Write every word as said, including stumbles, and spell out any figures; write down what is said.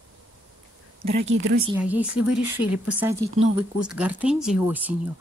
Дорогие друзья, если вы решили посадить новый куст гортензии осенью,